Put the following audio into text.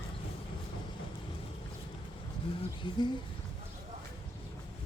여기.